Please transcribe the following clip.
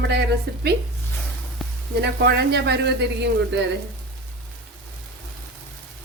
നമ്മുടെ റെസിപ്പി ഇങ്ങനെ കുഴഞ്ഞ പരുവത്തിരിക്കും കൂട്ടുകാരെ.